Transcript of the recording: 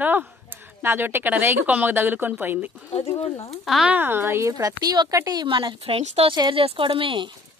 నా జుట్టు ఇక్కడ రేగి కొమ్మకు తగులుకొని పోయింది. ఈ ప్రతి ఒక్కటి మన ఫ్రెండ్స్తో షేర్ చేసుకోవడమే.